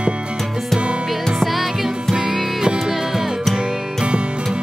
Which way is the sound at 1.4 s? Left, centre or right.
Centre.